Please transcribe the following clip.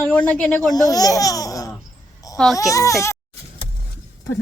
വാഗമണ്ണൊക്കെ എന്നെ കൊണ്ടുപോകില്ലേ? ഓക്കെ.